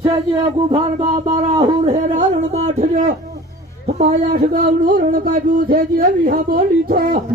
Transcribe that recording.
છે જે ગુફારમાં મારા હુર હેરા રણમાં ઠર્યો, માયા ગાવનું રણ કાપ્યું છે, જે વિહા બોલી તો.